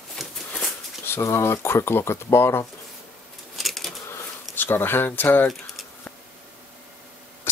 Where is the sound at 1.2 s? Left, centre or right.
Left.